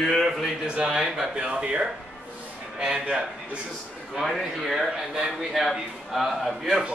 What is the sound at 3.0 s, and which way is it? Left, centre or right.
Speech, right.